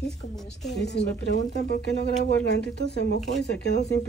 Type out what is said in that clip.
Es como nos queda. Y si me preguntan por qué no grabo, el gantito se mojó y se quedó sin.